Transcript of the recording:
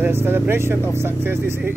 The celebration of success is